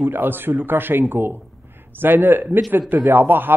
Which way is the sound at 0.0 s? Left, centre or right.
Right.